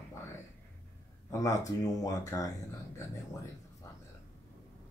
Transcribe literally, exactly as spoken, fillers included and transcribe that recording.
Be anyị a na-atụnye ụmụaka anyị na nga na-enwere ife fa mere.